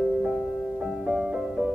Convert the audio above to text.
(no speech)